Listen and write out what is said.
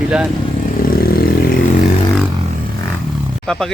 Ilan.